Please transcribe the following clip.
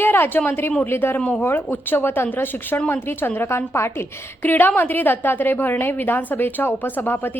राज्यमंत्री मुरलीधर मोहोळ, उच्च व तंत्र शिक्षण मंत्री चंद्रकांत पाटील, क्रीडा मंत्री दत्तात्रय भरणे, विधानसभेच्या उपसभापती.